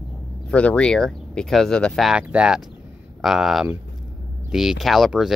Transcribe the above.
for the rear because of the fact that the calipers